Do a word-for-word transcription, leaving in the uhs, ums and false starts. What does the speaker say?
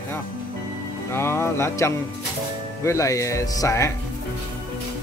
Thấy không? Đó, lá chanh với lại sả.